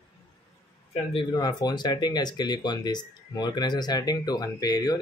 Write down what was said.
Friends, we will on our phone setting as click on this more connection setting to unpair your